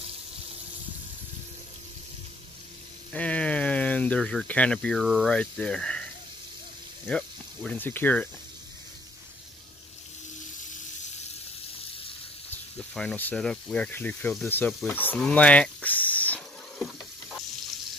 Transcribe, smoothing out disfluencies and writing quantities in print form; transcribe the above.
And there's our canopy right there. Yep, we didn't secure it. The final setup, we actually filled this up with snacks.